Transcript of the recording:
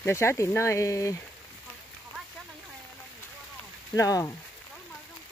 Để sáng thì nói lò.